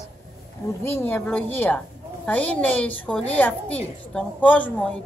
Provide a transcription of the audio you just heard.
Που δίνει ευλογία. Θα είναι η σχολή αυτή στον κόσμο.